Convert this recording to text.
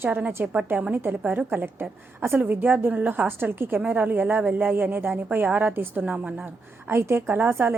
విచారణ చేపట్టామని తెలిపారు కలెక్టర్. అసలు విద్యార్థినుల హాస్టల్కి కెమెరాలు ఎలా వెళ్లాయి అనే దానిపై ఆరా తీస్తున్నామన్నారు. అయితే కళాశాల.